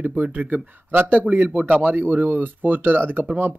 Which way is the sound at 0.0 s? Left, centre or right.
Right.